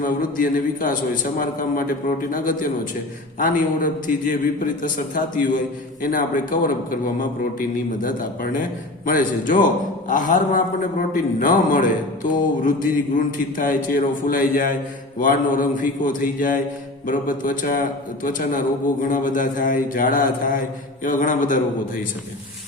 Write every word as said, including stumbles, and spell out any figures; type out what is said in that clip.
વૃદ્ધિ અને વિકાસ હોય, સમારકામ માટે પ્રોટીન અગત્યનો છે. આની ઉણપથી જે વિપરીત અસર થતી હોય એને આપણે કવરઅપ કરવામાં પ્રોટીનની મદદ આપણને મળે છે. જો આહારમાં આપણને પ્રોટીન ન મળે તો વૃદ્ધિ કુંઠિત થાય, ચહેરો ફૂલાઈ જાય, વાળનો રંગ ફીકો થઈ જાય, બરોબર, ત્વચા ત્વચાના રોગો ઘણા બધા થાય, ઝાડા થાય, એવા ઘણા બધા રોગો થઈ શકે.